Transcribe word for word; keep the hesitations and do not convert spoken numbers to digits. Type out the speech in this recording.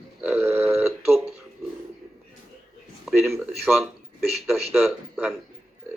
E, top benim şu an Beşiktaş'ta ben.